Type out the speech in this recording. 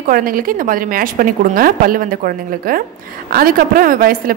குழந்தைங்களுக்கு இந்த மாதிரி மேஷ் பண்ணி கொடுங்க, பல்லு வந்த குழந்தைங்களுக்கு. அதுக்கப்புறம் வயசில்.